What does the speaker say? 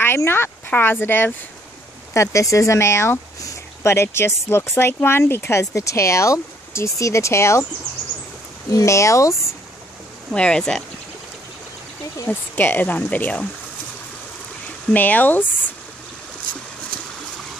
I'm not positive that this is a male, but it just looks like one because the tail, do you see the tail? Yeah. Males, where is it? Right here. Let's get it on video. Males